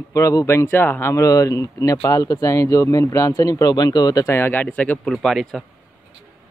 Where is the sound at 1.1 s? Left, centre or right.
Left.